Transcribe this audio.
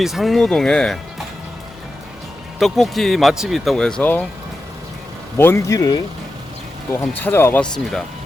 이 상모동에 떡볶이 맛집이 있다고 해서 먼 길을 또 한번 찾아와 봤습니다.